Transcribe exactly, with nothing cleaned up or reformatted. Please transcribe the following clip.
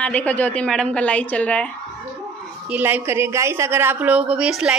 हाँ देखो ज्योति मैडम का लाइव चल रहा है, ये लाइव करिए। गाइस अगर आप लोगों को भी इस लाइव।